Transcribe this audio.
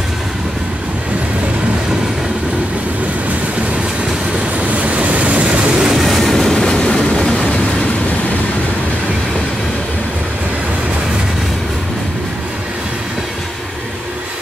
(no speech)